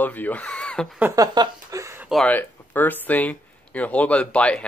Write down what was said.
Love you. Alright, first thing, you're gonna hold it by the bite